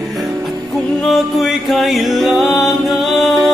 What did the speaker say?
At kung ako'y kailangan.